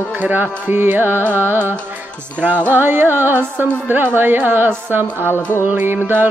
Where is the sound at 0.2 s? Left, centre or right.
Right.